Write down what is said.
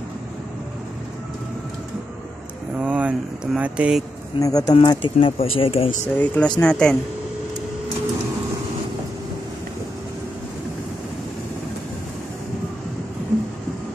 Yun, automatic. Nag-automatic na po siya guys. So i-close natin.